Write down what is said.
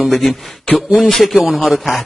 بدیم که اون چه که اون‌ها رو تحت.